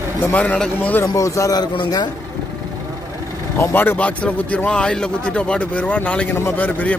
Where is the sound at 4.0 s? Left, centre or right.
Left.